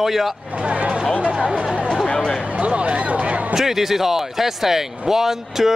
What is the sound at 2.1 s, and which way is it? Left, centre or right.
Speech, left.